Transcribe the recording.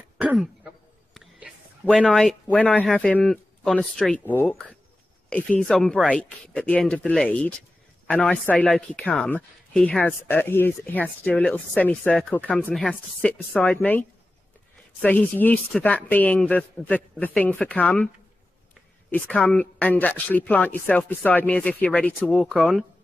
When I have him on a street walk, if he's on break at the end of the lead and I say Loki come, he has to do a little semicircle, comes and has to sit beside me. So he's used to that being the thing for come, is come and actually plant yourself beside me as if you're ready to walk on.